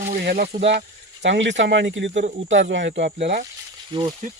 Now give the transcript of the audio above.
त्यामुळे ह्याला सुद्धा चांगली सांभाळणी केली तर उतार जो आहे तो आपल्याला व्यवस्थित.